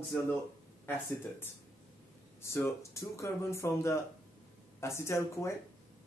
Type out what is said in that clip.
Oxaloacetate. So 2 carbon from the acetyl-CoA.